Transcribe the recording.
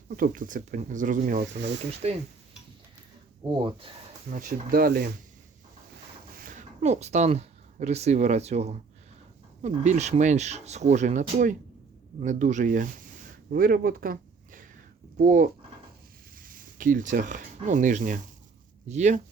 Ну, тобто, це зрозуміло, це не Вікенштейн. От, значить, далі. Ну, стан ресивера цього. Ну, більш-менш схожий на той. Не дуже є вироботка. По кільцях, ну, нижнє є.